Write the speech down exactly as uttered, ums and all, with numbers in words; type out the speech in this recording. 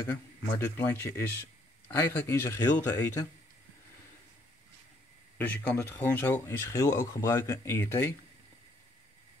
Maar dit plantje is eigenlijk in zijn geheel te eten. Dus je kan het gewoon zo in zijn geheel ook gebruiken in je thee.